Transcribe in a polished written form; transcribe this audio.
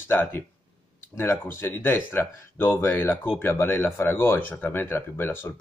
Stati nella corsia di destra, dove la coppia Barella-Faragò è certamente la più bella sorpresa.